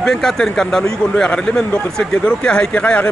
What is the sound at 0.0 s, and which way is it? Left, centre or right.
Speech, centre.